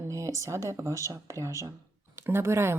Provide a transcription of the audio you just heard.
Не сяде ваша пряжа. Набираємо.